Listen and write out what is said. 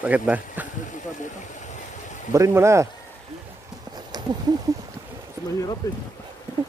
Sakit na. Barin mo na. Mas mahirap eh.